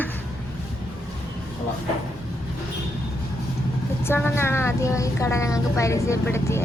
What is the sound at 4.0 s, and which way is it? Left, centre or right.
A woman's voice, centre.